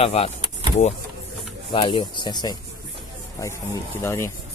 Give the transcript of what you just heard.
Gravado. Boa. Valeu, licença aí. Aí, família, que daorinha.